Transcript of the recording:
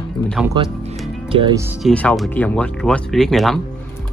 Mình không có chơi chuyên sâu về cái dòng Robot Spirit này lắm.